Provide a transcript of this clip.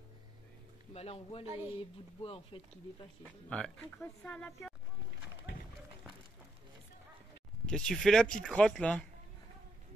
Bah là, on voit les bouts de bois en fait qui dépassent. Ouais. On creuse ça à la pioche. Qu'est-ce que tu fais là, petite crotte là?